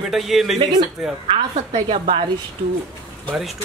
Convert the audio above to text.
बेटा ये नहीं देख सकते आप। आ सकता है क्या बारिश 2? बारिश 2?